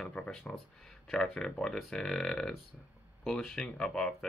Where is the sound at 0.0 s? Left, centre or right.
Centre.